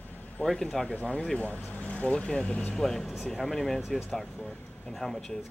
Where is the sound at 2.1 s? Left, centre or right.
Left.